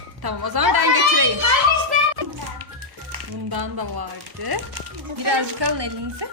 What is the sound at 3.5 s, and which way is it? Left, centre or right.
A woman's voice, right.